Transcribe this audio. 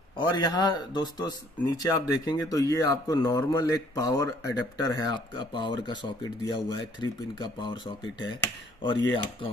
और यहाँ दोस्तों नीचे आप देखेंगे तो ये आपको नॉर्मल एक पावर एडेप्टर है, आपका पावर का सॉकेट दिया हुआ है, 3 पिन का पावर सॉकेट है और ये आपका।